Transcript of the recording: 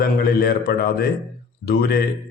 ഏർപ്പെടാതെ ദൂരെ.